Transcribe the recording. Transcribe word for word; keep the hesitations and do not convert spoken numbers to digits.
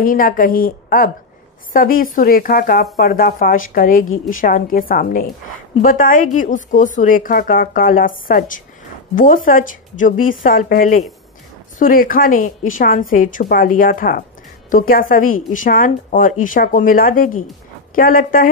कहीं ना कहीं अब सभी सुरेखा का पर्दाफाश करेगी ईशान के सामने, बताएगी उसको सुरेखा का काला सच, वो सच जो बीस साल पहले सुरेखा ने ईशान से छुपा लिया था। तो क्या सभी ईशान और ईशा को मिला देगी? क्या लगता है?